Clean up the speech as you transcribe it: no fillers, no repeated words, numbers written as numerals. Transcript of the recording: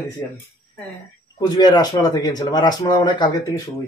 দিছি আমি। হ্যাঁ। কুচবিহার রাসমেলা থেকে কিনছিলাম, আর রাসমেলা মনে হয় কালকের থেকে শুরু।